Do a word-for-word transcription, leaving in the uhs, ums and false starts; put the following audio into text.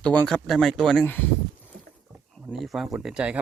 ตัวครับได้มาอีกตัวหนึ่ง วันนี้ฟ้าฝนเป็นใจครับ